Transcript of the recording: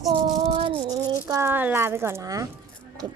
คนวันนี้ก็ลาไปก่อนนะ